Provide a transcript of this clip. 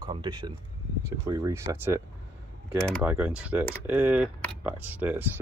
Condition. So if we reset it again by going to status A, back to status